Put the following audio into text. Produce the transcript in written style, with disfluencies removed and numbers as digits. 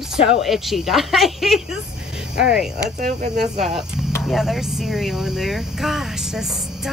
So itchy, guys. All right, let's open this up. Yeah, there's cereal in there. Gosh, this